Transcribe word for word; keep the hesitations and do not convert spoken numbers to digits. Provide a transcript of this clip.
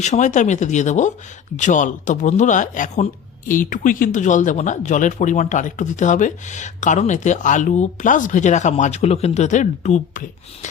সময়তে আমি এতে দিয়ে দেবো জল। তো বন্ধুরা, এখন এইটুকুই কিন্তু জল দেবো না, জলের পরিমাণটা আরেকটু দিতে হবে, কারণ এতে আলু প্লাস ভেজে রাখা মাছগুলো কিন্তু এতে ডুববে।